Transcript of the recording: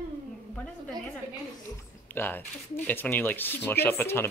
What is banana paste? It's when you smush up a ton of